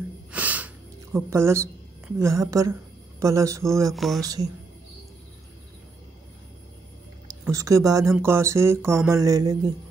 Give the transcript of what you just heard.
और प्लस यहाँ पर प्लस होगा कॉस ए। उसके बाद हम cos A common ले लेंगे।